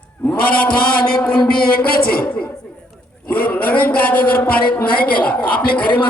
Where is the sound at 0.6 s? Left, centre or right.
Centre.